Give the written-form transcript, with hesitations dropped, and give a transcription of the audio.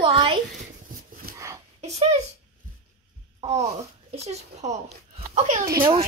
Why? It says all. It says Paul. Okay, let me try.